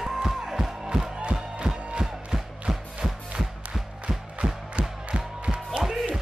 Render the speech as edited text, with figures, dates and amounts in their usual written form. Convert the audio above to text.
Olli!